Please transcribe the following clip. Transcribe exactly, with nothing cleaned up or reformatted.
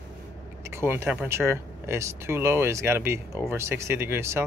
The coolant temperature is too low. It's gotta be over sixty degrees Celsius.